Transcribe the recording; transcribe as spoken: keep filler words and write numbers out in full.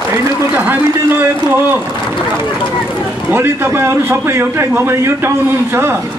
अहिलेको त हामीले लगेको हो, भोलि तपाईँहरू सबै एउटै भयो भने यो टाउन हुन्छ।